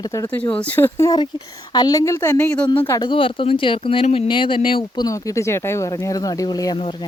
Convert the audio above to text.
എടുത്തെടുത്ത് ചോദിച്ചു കറിക്ക്. അല്ലെങ്കിൽ തന്നെ ഇതൊന്നും കടുക് വറുത്തൊന്നും ചേർക്കുന്നതിന് മുന്നേ തന്നെ ഉപ്പ് നോക്കിയിട്ട് ചേട്ടായി പറഞ്ഞായിരുന്നു അടിപൊളിയാന്ന് പറഞ്ഞു.